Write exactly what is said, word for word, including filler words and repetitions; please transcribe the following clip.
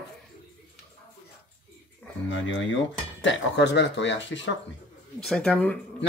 Nagyon jó. Te akarsz bele tojást is rakni? Szerintem.